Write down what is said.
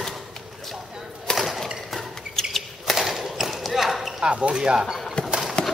啊，无去啊。